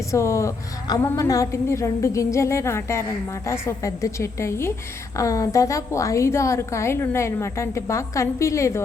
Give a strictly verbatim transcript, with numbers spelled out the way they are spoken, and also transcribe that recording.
So అమ్మమ్మ నాటింది రెండు గింజలే నాటారనమాట. సో పెద్ద చెట్టు అయ్యి దాదాపు ఐదు ఆరు కాయలు ఉన్నాయన్నమాట. అంటే బాగా కనిపించలేదు.